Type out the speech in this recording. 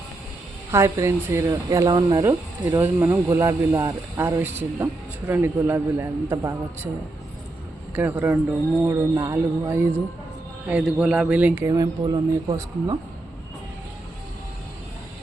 Hi friends, ఎలా ఉన్నారు? ఈరోజు మనం గులాబీలు హార్వెస్ట్ చేద్దాం. చూడండి గులాబీలు ఎంత బాగా వచ్చాయో. ఇక్కడ ఒక 2, 3, 4, 5 గులాబీలు. ఇంకేమేమి పూలు ఉన్నాయో కోసుకుందాం.